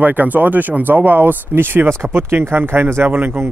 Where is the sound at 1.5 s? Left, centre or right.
Right.